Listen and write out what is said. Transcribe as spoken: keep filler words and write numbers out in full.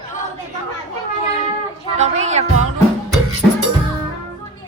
ลองเพลงอยากร้องดู